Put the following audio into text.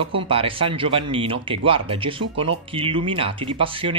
Compare San Giovannino che guarda Gesù con occhi illuminati di passione